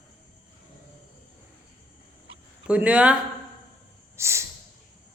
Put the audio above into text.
പൊന്നുവാ.